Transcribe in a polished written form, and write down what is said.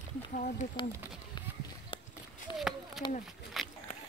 খাওয়ার দোকান। চলো।